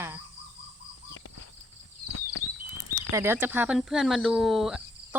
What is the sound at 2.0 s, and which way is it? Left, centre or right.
Patter, left.